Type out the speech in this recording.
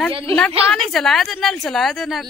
ना पानी चलाया तो नल चलाया तो ना।